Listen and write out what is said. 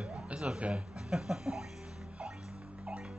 It's okay.